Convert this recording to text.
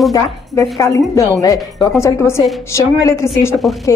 Lugar, vai ficar lindão, né? Eu aconselho que você chame um eletricista, porque